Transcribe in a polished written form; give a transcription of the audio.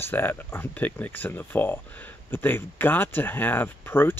That on picnics in the fall. But they've got to have protein.